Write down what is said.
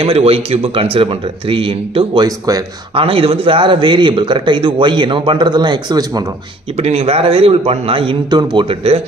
மாதிரி Y கியூபும் consider பண்ணுறேன், 3 into Y square. ஆனால் இது வந்து வேறு வேரியபிள், கரெக்டாக? இது ஒய், நம்ம பண்ணுறதெல்லாம் எக்ஸ் வச்சு பண்ணுறோம். இப்படி நீங்கள் வேறு வேரியபிள் பண்ணால் இன்ட்டுன்னு போட்டுட்டு.